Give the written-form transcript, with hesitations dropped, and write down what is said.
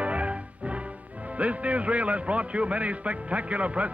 This newsreel has brought you many spectacular presentations.